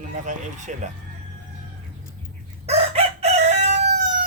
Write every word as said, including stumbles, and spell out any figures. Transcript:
Naka-eggshell ah.